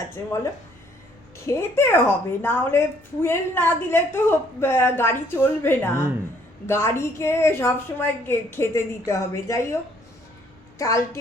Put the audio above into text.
আছে বলো? খেতে হবে, না হলে ফুয়েল না দিলে তো গাড়ি চলবে না। গাড়িকে সবসময় খেতে দিতে হবে। যাই হোক, কালকে।